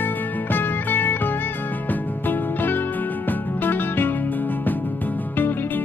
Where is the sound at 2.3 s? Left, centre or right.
Left.